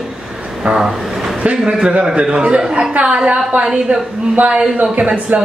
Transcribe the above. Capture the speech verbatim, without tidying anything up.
ആ, എങ്ങനെ ഇത്ര കറക്റ്റ് ആയിട്ട് ഇത് മനസ്സിലായി? കാലാപാനി, ഇത് വായിൽ നോക്കിയാൽ മനസ്സിലാവും.